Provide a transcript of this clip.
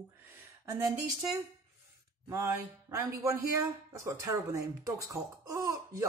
And then these two, my roundy one here, that's got a terrible name, Dog's Cock. Oh, yeah.